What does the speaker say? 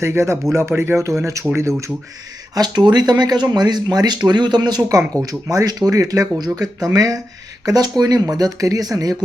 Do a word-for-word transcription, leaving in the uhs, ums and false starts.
થઈ ગયા હતા, ભૂલા પડી ગયા, તો એને છોડી દઉં છું. આ સ્ટોરી તમે કહેશો, મારી મારી સ્ટોરી હું તમને શું કામ કહું છું? મારી સ્ટોરી એટલે કહું છું કે તમે કદાચ કોઈની મદદ કરી હશે ને એ.